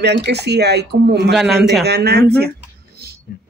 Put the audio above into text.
Vean que sí hay como margen de ganancia. Ganancia.